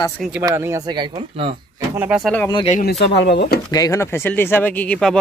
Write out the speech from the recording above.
Asking কিবা running আছে গাড়ীখন। গাড়ীখন এবাৰ চাই লওক, আপোনাৰ গাড়ীখন নিশ্চয় ভাল পাব। গাড়ীখনৰ ফেচিলিটি হিচাপে কি কি পাব?